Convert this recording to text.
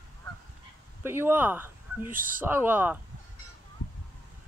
But you are. You so are.